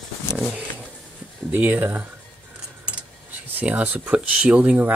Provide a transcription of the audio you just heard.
As you can see, I also put shielding around.